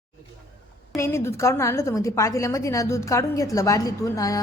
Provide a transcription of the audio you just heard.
यांनी दूध काढून आणलं होतं, मग ते पातेल्यामध्ये ना दूध काढून घेतलं बादलीतून.